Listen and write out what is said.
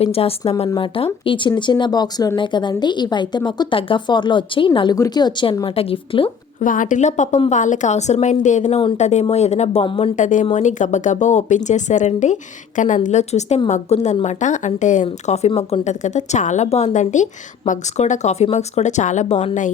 చేస్తున్నాం అనమాట. ఈ చిన్న చిన్న బాక్సులు ఉన్నాయి కదండి, ఇవైతే మాకు తగ్గ ఫార్లో వచ్చాయి, నలుగురికి వచ్చాయి అనమాట గిఫ్ట్లు. వాటిలో పాపం వాళ్ళకి అవసరమైనది ఏదైనా ఉంటుందేమో, ఏదైనా బొమ్మ ఉంటుందేమో అని గబగబా ఓపెన్ చేశారండి. కానీ అందులో చూస్తే మగ్గు ఉందనమాట. అంటే కాఫీ మగ్గు ఉంటుంది కదా, చాలా బాగుందండి. మగ్స్ కూడా, కాఫీ మగ్స్ కూడా చాలా బాగున్నాయి.